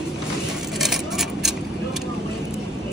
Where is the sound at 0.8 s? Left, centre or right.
Centre.